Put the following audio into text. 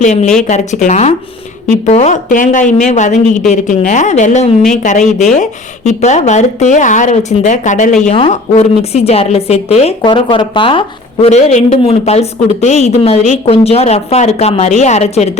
ஃப்ளேம்லேயே கரைச்சிக்கலாம். இப்போது தேங்காயுமே வதங்கிக்கிட்டு இருக்குங்க, வெல்லமுமே கரையுது. இப்போ வறுத்து ஆற வச்சிருந்த கடலையும் ஒரு மிக்சி ஜாரில் சேர்த்து கொர கொரப்பாக ஒரு 2-3 பல்ஸ் கொடுத்து இது மாதிரி கொஞ்சம் ரஃப்பாக இருக்கா மாதிரி அரைச்சி எடுத்து.